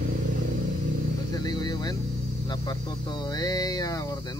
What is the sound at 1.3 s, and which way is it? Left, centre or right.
Speech, centre.